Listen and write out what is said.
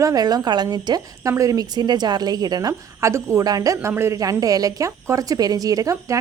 വെള്ളം കളഞ്ഞിട്ട് നമ്മളൊരു മിക്സിൻ്റെ ജാറിലേക്ക് ഇടണം. അത് കൂടാണ്ട് നമ്മളൊരു 2 ഏലക്ക, കുറച്ച് പെരുംജീരകം,